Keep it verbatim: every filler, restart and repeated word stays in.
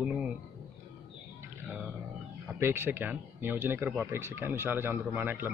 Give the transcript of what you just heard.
අපේක්ෂකයන්, නියෝජනය කරපු අපේක්ෂකයන් විශාල ඡන්ද ප්‍රමාණයක්.